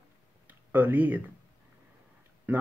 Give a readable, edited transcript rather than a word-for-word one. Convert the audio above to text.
A lead.